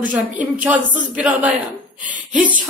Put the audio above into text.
Olmuşam, imkansız bir anayam. Heç.